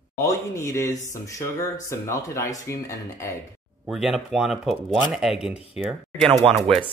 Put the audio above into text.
All you need is some sugar, some melted ice cream, and an egg. We're gonna wanna put one egg into here. You're gonna wanna whisk.